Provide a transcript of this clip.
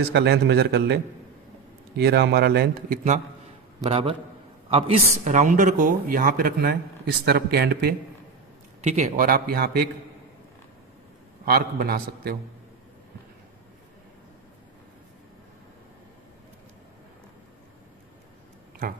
इसका length major कर ले, ये रहा हमारा लेंथ इतना बराबर। अब इस राउंडर को यहाँ पे रखना है, इस तरफ के एंड पे, ठीक है, और आप यहाँ पे एक आर्क बना सकते हो। हाँ।